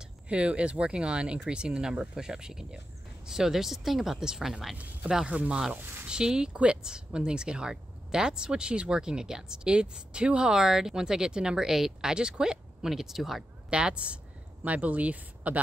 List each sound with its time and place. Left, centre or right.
0.0 s speech: right
5.3 s speech: right
5.8 s speech: right
6.0 s speech: centre
13.7 s speech: right